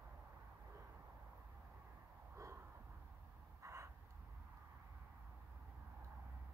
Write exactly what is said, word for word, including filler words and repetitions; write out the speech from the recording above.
(no speech)